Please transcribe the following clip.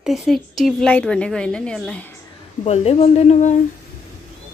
त्यसै ट्युबलाइट भनेको होइन नि, यसलाई बल्दै बल्दैन भए।